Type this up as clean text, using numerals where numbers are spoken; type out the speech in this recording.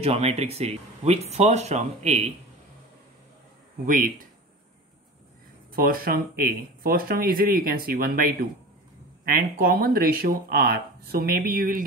Geometric series with first term A, with first term A, first term easily you can see 1 by 2 and common ratio R. So maybe you will